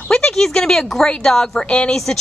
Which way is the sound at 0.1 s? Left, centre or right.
Centre.